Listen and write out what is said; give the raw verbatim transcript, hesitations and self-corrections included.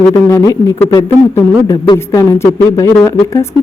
విధంగానే నీకు పెద్ద మొత్తంలో డబ్బు ఇస్తానని చెప్పి భైరవ వికాస్కు.